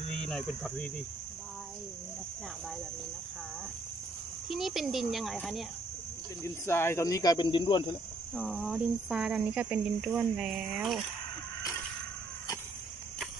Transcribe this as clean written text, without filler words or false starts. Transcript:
ดีหน่อยเป็นผักดี ใบลักษณะใบแบบนี้นะคะ ที่นี่เป็นดินยังไงคะเนี่ย เป็นดินทรายตอนนี้กลายเป็นดินร่วนแล้ว อ๋อ ดินทรายตอนนี้ก็เป็นดินร่วนแล้ว